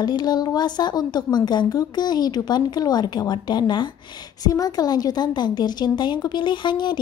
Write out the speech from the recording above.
Leluasa untuk mengganggu kehidupan keluarga Wardana? Simak kelanjutan Takdir Cinta yang Kupilih hanya di